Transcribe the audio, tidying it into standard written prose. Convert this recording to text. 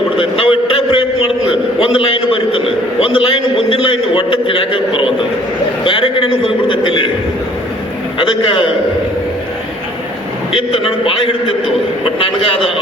ಬಿಡ್ತೈತೆ. ನಾವು ಎಷ್ಟೇ ಪ್ರಯತ್ನ ಮಾಡ್ತೀನಿ, ಒಂದು ಲೈನ್ ಬರಿತಾನೆ, ಒಂದು ಲೈನ್ ಮುಂದಿನ ಲೈನ್ ಒಟ್ಟು ತಿಳಿಯಾಕ ಬರುವಂಥದ್ದು ಬೇರೆ ಕಡೆನೂ ಹೋಗಿಬಿಡ್ತೈತಿ ಇಲ್ಲಿ. ಅದಕ್ಕೆ ಇತ್ತು, ನನಗೆ ಭಾಳ ಹಿಡ್ತಿತ್ತು. ಬಟ್ ನನಗೆ ಅದು.